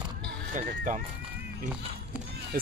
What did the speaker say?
Как их там?